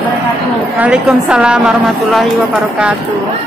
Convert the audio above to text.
Waalaikumsalam warahmatullahi wabarakatuh.